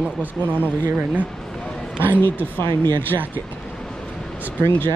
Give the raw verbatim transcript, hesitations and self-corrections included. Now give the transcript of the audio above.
What's going on over here right now? I need to find me a jacket. Spring jacket.